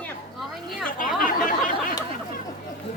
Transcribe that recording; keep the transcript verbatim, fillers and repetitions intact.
อ๋อให้เงียบอ๋อ